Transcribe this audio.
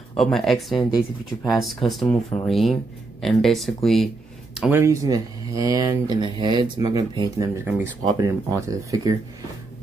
Of my X-Men Days of Future Past custom Wolverine, and basically I'm going to be using the hand and the heads. I'm not going to paint them, I'm just going to be swapping them onto the figure.